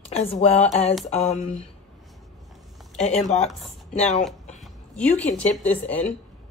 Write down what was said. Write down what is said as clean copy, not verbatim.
As well as an inbox. Now, you can tip this in.